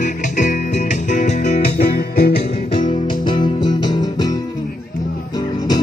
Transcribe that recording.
(no speech)